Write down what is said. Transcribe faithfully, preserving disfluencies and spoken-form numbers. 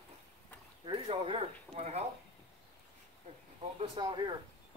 Here you go, here. Want to help? Hold this out here.